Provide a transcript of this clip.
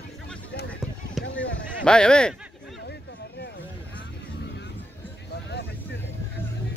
Vaya, ve.